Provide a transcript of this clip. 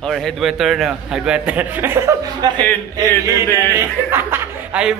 Or head waiter na, head waiter. In. Ay.